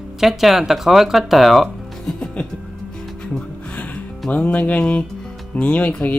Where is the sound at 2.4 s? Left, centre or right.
Centre.